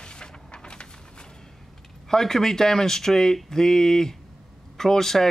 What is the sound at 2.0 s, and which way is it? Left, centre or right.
Speech, centre.